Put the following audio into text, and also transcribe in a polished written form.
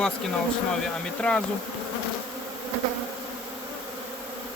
Воски на основі амітразу.